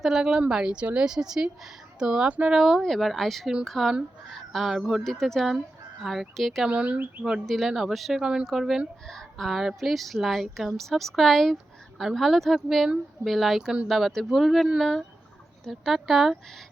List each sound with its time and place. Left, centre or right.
0.0 s a woman's voice: centre
0.3 s a woman's voice: centre
6.7 s speech: centre
7.4 s a woman's voice: centre
8.2 s a woman's voice: centre